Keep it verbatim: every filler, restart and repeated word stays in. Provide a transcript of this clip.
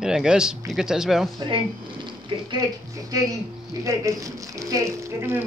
Yeah, guys, you got that as well. Get in. Get Ted, get Teddy. You got it, get, get Ted, get the room.